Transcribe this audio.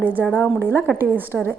ஜடாமுடியெல்லாம் கட்டி வச்சிட்டாரு.